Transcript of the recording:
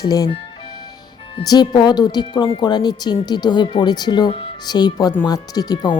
যে পথ অতিক্রম করা নিয়ে চিন্তিত হয়ে পড়েছিল, সেই পথ মাতৃকৃপা।